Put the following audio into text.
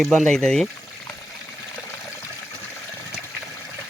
ఇబ్బంది అవుతుంది.